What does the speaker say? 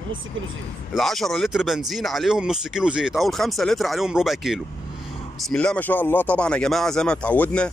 نص كيلو زيت. ال 10 لتر بنزين عليهم نص كيلو زيت، أو ال 5 لتر عليهم ربع كيلو. بسم الله ما شاء الله. طبعا يا جماعة زي ما اتعودنا.